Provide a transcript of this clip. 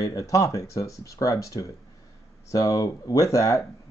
A topic, so it subscribes to it. So with that,